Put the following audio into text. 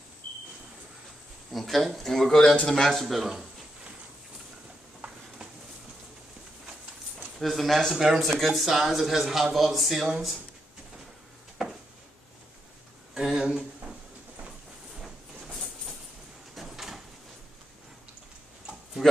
Okay, and we'll go down to the master bedroom. This is the master bedroom. It's a good size. It has high vaulted ceilings. And we've